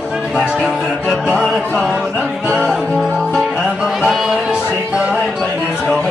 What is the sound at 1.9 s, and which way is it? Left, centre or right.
Music, right.